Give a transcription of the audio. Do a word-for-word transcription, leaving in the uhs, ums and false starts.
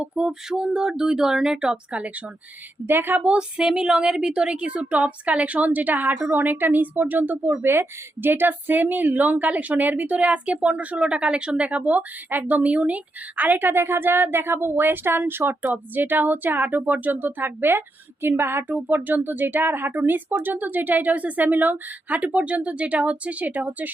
খুব সুন্দর দুই ধরনের টপস কালেকশন দেখাবো। সেমি লং এর ভিতরে কিছু টপস কালেকশন, যেটা হাঁটুর অনেকটা নিচ পর্যন্ত পড়বে, যেটা semi long collection. এর ভিতরে আজকে পনেরো ষোলোটা কালেকশন দেখাবো, একদম ইউনিক। আরেকটা দেখা যায় দেখাবো western short tops, যেটা হচ্ছে হাঁটু পর্যন্ত থাকবে কিংবা হাঁটু পর্যন্ত যেটা, আর হাঁটু নিচ পর্যন্ত যেটা, এটা হচ্ছে সেমি লং। হাঁটু পর্যন্ত যেটা হচ্ছে সেটা হচ্ছে।